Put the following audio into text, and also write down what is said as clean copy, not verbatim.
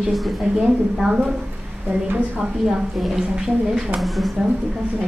Which is to again to download the latest copy of the exemption list from the system because it has.